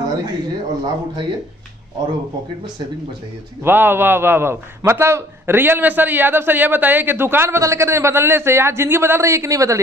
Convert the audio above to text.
कीजिए और लाभ उठाइए और पॉकेट में सेविंग बचाइए, ठीक है। वाह वाह वाह वाह। मतलब रियल में सर यादव सर ये बताइए कि दुकान बदलने से यहाँ जिंदगी बदल रही है कि नहीं बदल रही?